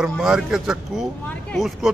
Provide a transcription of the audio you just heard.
मार के चक्कू उसको।